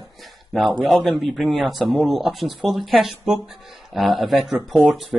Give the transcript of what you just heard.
Now, we are going to be bringing out some more little options for the cash book, a VAT report.